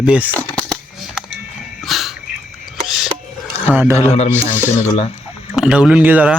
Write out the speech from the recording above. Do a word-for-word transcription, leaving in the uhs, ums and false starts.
Base. हा, ढवलून. होणार, मी सांगतो ना तुला. ढवलून घे जरा.